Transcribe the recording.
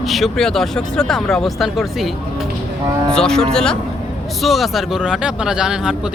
সুপ্রিয় দর্শক শ্রোতা, আমরা অবস্থান করছি যশোর জেলা চৌগাছার গরুর হাটে। আপনারা জানেন হাট প্রতি